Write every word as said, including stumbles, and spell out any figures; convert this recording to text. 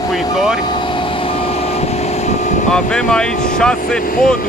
Locuitori. Avem aici șase poduri.